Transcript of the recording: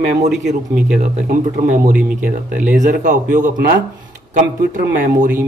Memory के रूप में किया जाता है, कंप्यूटर मेमोरी में किया जाता है। लेजर का उपयोग अपना कंप्यूटर मेमोरी।